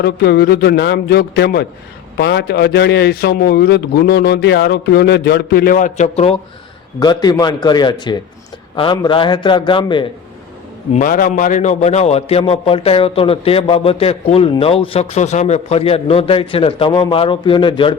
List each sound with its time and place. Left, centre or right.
0.0 s a man's voice: left
7.0 s a man's voice: centre
10.9 s a man's voice: left